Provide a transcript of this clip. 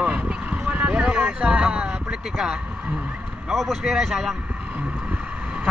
Pero kung sa politika, naubos pera, sayang.